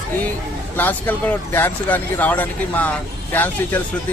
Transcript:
ఈ classical dance కానీ రావడానికి మా డ్యాన్స్ టీచర్ శృతి.